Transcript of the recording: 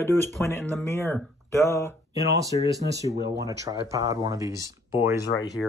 I do is point it in the mirror. Duh. In all seriousness, you will want a tripod, one of these boys right here.